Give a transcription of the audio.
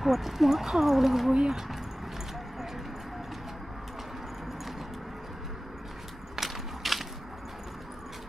ปวดหัวเข่าเลยอะ